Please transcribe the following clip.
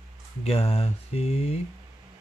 Gassy.